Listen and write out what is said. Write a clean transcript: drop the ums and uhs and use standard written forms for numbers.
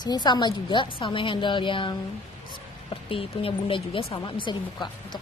Ini sama juga, sama handle yang seperti punya bunda juga sama, bisa dibuka untuk.